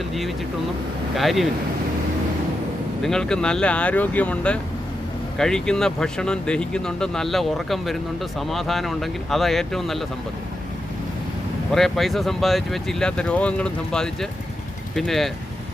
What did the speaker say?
ജീവിച്ചിട്ടൊന്നും കാര്യമില്ല. നിങ്ങൾക്ക് നല്ല ആരോഗ്യമുണ്ട്, കഴിക്കുന്ന ഭക്ഷണം ദഹിക്കുന്നുണ്ട്, നല്ല ഉറക്കം വരുന്നുണ്ട്, സമാധാനമുണ്ടെങ്കിൽ അതാ ഏറ്റവും നല്ല സമ്പത്ത്. കുറേ പൈസ സമ്പാദിച്ച് വെച്ച് ഇല്ലാത്ത രോഗങ്ങളും സമ്പാദിച്ച് പിന്നെ.